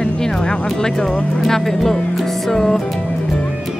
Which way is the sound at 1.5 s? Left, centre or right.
Centre.